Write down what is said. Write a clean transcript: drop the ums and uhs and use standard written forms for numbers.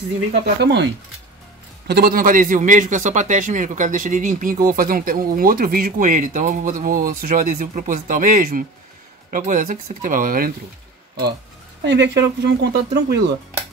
Vem com a placa-mãe. Eu tô botando com adesivo mesmo, que é só pra teste mesmo, que eu quero deixar ele limpinho, que eu vou fazer um outro vídeo com ele. Então eu vou sujar o adesivo proposital mesmo. Pra coisa, só que isso aqui tá, agora entrou. Ó. Aí vem que tiver um contato tranquilo, ó.